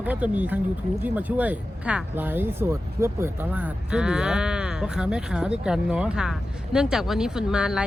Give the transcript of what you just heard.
ก็จะมีทาง YouTube ที่มาช่วย ค่ะ ไลฟ์สดเพื่อเปิดตลาดช่วยเหลือพ่อค้าแม่ค้าด้วยกันเนาะ ค่ะ เนื่องจากวันนี้ฝนมาไล